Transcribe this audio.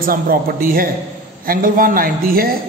Sum property है। Angle 190 है।